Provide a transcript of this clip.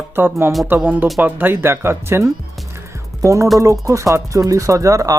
অর্থাৎ মমতা বন্দ্যোপাধ্যায় দেখাচ্ছেন 15,47,000।